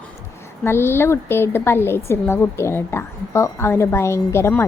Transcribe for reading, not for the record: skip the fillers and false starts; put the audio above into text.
നല്ല കുട്ടിയായിട്ട് പല്ലേച്ചിരുന്ന കുട്ടിയാണ് കേട്ടോ. അപ്പോൾ അവന് ഭയങ്കര മടി.